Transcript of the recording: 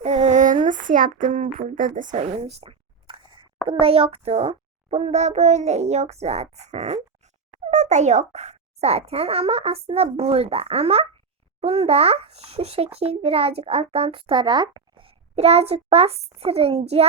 Nasıl yaptığımı burada da söyleyeyim işte. Bunda yoktu. Bunda böyle yok zaten. Bunda da yok zaten ama aslında burada. Ama bunda şu şekil birazcık alttan tutarak birazcık bastırınca.